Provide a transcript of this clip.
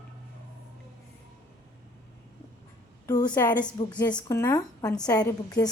2 saris book చేసుకున్నా, 1 sari book.